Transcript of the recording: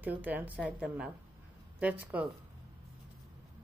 Tooth inside the mouth. Let's go.